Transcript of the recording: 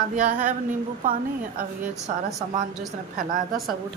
दिया है अब नींबू पानी। अब ये सारा सामान जो इसने फैलाया था सब उठा।